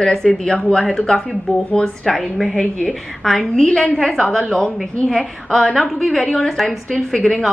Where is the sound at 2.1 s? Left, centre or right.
Centre.